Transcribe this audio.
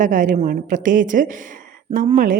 കാര്യമാണ്. പ്രത്യേകിച്ച് നമ്മളെ.